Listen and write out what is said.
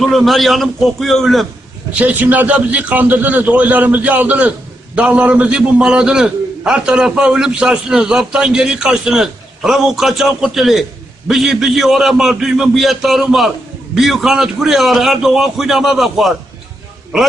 Zulüm, her yanım kokuyor ölüm. Seçimlerde bizi kandırdınız, oylarımızı aldınız. Dağlarımızı bombaladınız. Her tarafa ölüm saçtınız. Zaptan geri kaçtınız. Ravu kaçan kutulu. Bizi bizi oremar, düşman bu tarım var. Büyük kanat kuruyor, Erdoğan kuynama bakar.